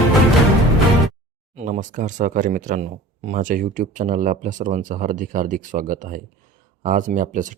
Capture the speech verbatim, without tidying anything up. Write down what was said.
नमस्कार सहकारी मित्रांनो, माझ्या यूट्यूब चॅनलला आपल्या सर्वांचं हार्दिक हार्दिक स्वागत आहे. आज मी आपल्यासाठी.